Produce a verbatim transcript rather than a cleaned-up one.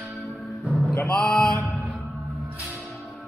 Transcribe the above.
Come on.